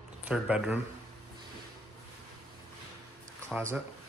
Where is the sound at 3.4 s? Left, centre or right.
Centre.